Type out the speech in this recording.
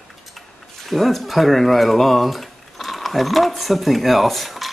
So that's puttering right along. I bought something else.